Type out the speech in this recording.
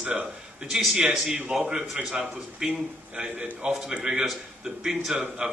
There. The GCSE Law Group, for example, has been, often McGregor's, they've been to a